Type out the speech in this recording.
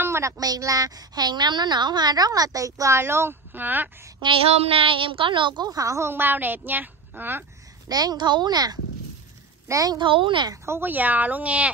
Mà đặc biệt là hàng năm nó nở hoa rất là tuyệt vời luôn. Đó. Ngày hôm nay em có lô cúc thọ hương bao đẹp nha. Đó. Đến thú nè, đến thú nè, thú có giò luôn nghe.